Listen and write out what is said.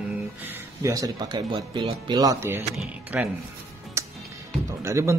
Biasa dipakai buat pilot-pilot ya. Nih, keren. Tuh, dari bentuk.